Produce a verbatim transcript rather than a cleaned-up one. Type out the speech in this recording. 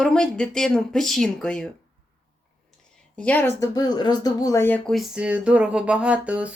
Кормить дитину печінкою. Я роздобил, роздобула якусь дорого-багато.